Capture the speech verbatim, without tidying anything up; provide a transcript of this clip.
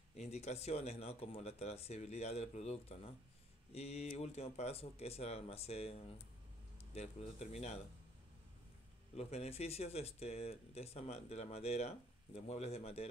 Indicaciones, ¿no? Como la trazabilidad del producto, ¿no? Y último paso, que es el almacén del producto terminado. Los beneficios este, de, esta, de la madera, de muebles de madera.